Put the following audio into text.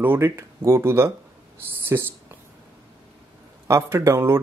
Load it, go to the system. After downloading.